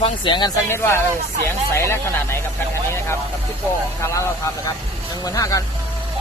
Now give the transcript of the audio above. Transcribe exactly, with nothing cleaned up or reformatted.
ฟังเสียงกันสักนิดว่าเออเสียงใสและขนาดไหนกับคันคันนี้นะครับ กับชุดโปรของทางร้านเราทำนะครับหนึ่งหมื่นห้ากัน